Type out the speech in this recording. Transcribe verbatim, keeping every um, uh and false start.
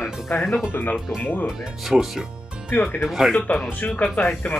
ないと大変なことになると思うよね。そうですよ。というわけで僕ちょっとあの、就活入ってます。